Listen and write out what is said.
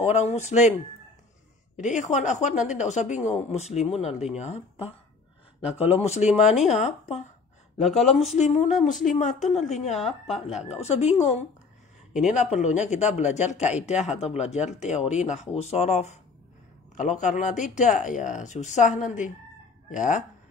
Orang muslim. Jadi ikhwan akhwat nanti tidak usah bingung, muslimun artinya apa? Nah kalau muslimani apa? Nah kalau muslimuna muslimatun artinya apa? Nah nggak usah bingung. Inilah perlunya kita belajar kaidah atau belajar teori nahwu sorof. Kalau karena tidak ya susah nanti. Ya.